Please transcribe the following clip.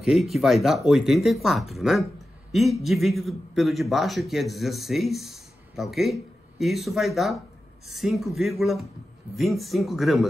Ok? Que vai dar 84, né? E dividido pelo de baixo, que é 16, tá ok? E isso vai dar 5,25 gramas.